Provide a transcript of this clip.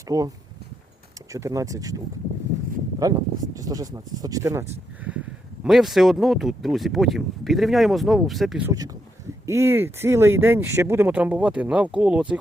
114 штук. Правильно? Чи 116? 114. Ми все одно тут, друзі, потім підрівняємо знову все пісочком. І цілий день ще будемо трамбувати навколо цих.